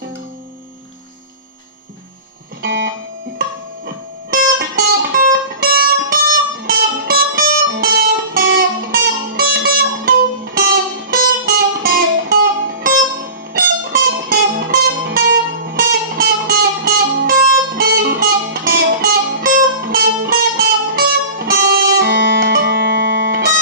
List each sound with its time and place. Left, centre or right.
3.3 s music: right